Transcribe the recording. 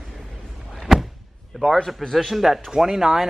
The bars are positioned at 29